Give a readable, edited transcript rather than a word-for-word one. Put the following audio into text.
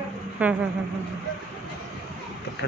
हाँ।